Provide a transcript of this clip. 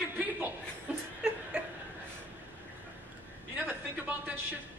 People. You never think about that shit?